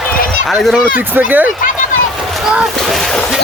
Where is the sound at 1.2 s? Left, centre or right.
Right.